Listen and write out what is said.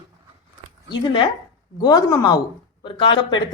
இதில் கோதுமை மாவு ஒரு 1/4 கப் எடுத்து.